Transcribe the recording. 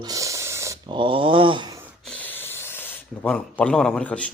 ஓ, இங்கே பாருங்க, பள்ளம் வர மாதிரி கடிச்சிட்டோம்.